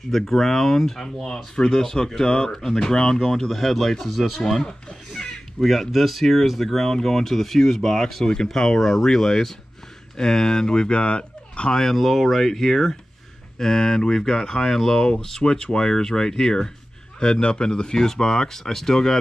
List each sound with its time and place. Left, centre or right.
0.1 s speech: centre
5.2 s crow: centre
5.9 s speech: centre; by 11.7 s left
11.7 s speech: centre